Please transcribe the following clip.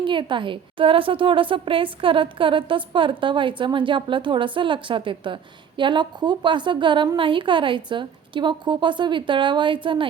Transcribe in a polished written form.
येत आहे. तर असं थोडंसं प्रेस करत करतच परतवायचं, म्हणजे आपलं थोडंसं लक्षात येतं. याला खूप असं गरम नाही करायचं किंवा खूप असं वितळवायचं नाही.